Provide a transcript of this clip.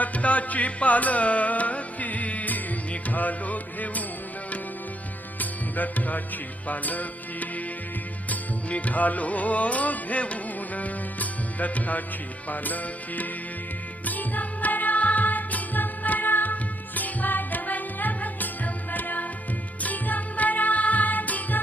दत्ताची पालखी निघालो घेऊन, दत्ताची पालखी निघालो घेऊन, दत्ताची पालखी. दिगंबरा दिगंबरा श्रीपादवल्लभ दिगंबरा, दिगंबरा.